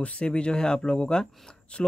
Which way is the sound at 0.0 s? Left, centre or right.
Left.